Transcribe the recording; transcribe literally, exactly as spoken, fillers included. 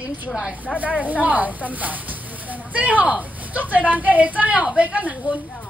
出来，有吼。这吼，足济人家会知哦，卖甲两份。